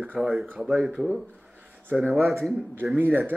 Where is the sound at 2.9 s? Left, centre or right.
Right.